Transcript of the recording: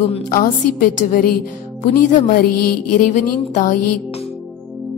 ஆசி பெற்றவரே. புனித மரியே, இறைவனின் தாயே.